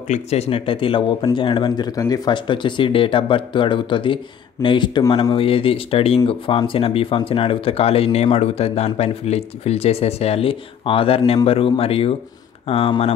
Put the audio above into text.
Click చేసినట్లయితే ఇలా open చేయడం జరుగుతుంది. ఫస్ట్ వచ్చేసి date of birth అడుగుతుంది. నెక్స్ట్ మనము ఏది స్టడీయింగ్ ఫార్మ్స్ అయినా బీ ఫార్మ్స్ అయినా అడుగుతుంది. కాలేజ్ నేమ్ అడుగుతుంది, దానిపైన ఫిల్ చేసేసేయాలి. ఆధార్ నెంబరు మరియు మనం.